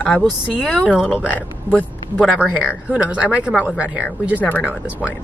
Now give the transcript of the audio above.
I will see you in a little bit with whatever hair. Who knows? I might come out with red hair. We just never know at this point.